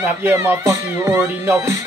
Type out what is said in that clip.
Yeah, motherfucker, you already know.